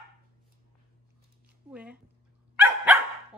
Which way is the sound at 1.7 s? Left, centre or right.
Centre.